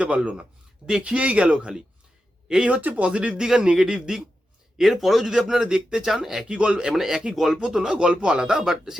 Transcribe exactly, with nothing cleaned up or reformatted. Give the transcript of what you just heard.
পারলো না, দেখিয়েই গেল খালি। এই হচ্ছে পজিটিভ দিক আর নেগেটিভ দিক। এরপরেও যদি আপনারা দেখতে চান, একই গল্প, মানে একই গল্প তো নয়, গল্প আলাদা, বাট।